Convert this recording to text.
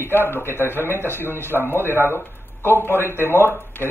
Lo que tradicionalmente ha sido un Islam moderado, por el temor que